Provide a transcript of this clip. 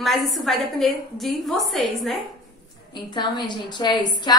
Mas isso vai depender de vocês, né? Então, minha gente, é isso. Que